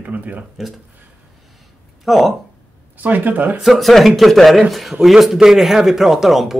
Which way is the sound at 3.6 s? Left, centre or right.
Centre.